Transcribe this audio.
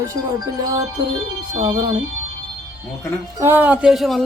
അത്യാവശ്യം കുഴപ്പമില്ലാത്തൊരു സാധനമാണ്. അത്യാവശ്യം നല്ല.